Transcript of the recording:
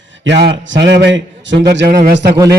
या साळे माई सुंदर जेवणा व्यवस्था कोले।